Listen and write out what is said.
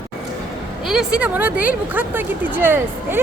Elif Sinem orada değil, bu katta gideceğiz. Elif.